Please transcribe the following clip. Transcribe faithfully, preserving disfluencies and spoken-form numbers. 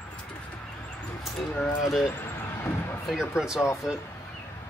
Finger out it, my fingerprints off it.